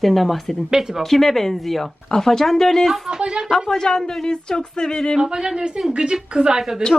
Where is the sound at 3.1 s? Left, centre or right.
Right.